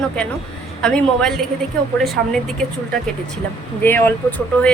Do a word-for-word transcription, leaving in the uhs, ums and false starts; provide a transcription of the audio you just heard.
কেন আমি মোবাইল দেখে দেখে ওপরে সামনের দিকে চুলটা কেটেছিলাম, যে অল্প ছোট হয়ে।